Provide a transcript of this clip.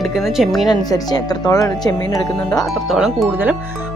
എടുക്കുന്ന ചെമ്മീനനുസരിച്ച് എത്രത്തോളം ചെമ്മീൻ എടുക്കുന്നുണ്ടോ അത്രത്തോളം കൂടുതലും.